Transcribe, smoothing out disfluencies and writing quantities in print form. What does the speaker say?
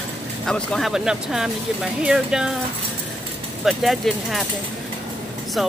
I was gonna have enough time to get my hair done, but that didn't happen. So